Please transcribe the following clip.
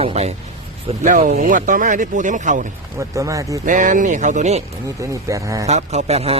ไป แล้วงวดต่อมาที่ปูที่มันเข่านี่ งวดตัวมาที่ แม่นนี่เข้าตัวนี้ อันนี้ตัวนี้85 ครับเข้า85